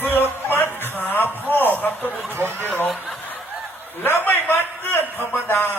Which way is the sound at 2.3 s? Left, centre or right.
Right.